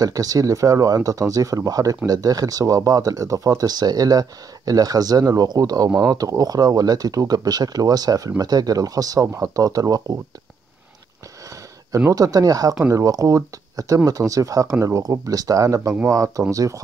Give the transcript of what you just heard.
الكثير لفعله عند تنظيف المحرك من الداخل سوى بعض الإضافات السائلة إلى خزان الوقود أو مناطق أخرى، والتي توجد بشكل واسع في المتاجر الخاصة ومحطات الوقود. النقطة الثانية حاقن الوقود. يتم تنظيف حاقن الوقود بالاستعانة بمجموعة تنظيف.